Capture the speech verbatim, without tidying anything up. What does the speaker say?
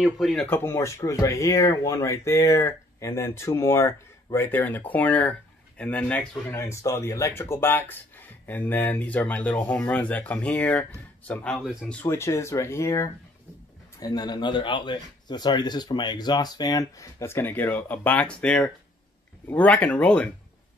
You're putting a couple more screws right here, one right there, and then two more right there in the corner. And then next we're gonna install the electrical box. And then these are my little home runs that come here, some outlets and switches right here, and then another outlet. So sorry, this is for my exhaust fan. That's gonna get a, a box there. We're rocking and rolling.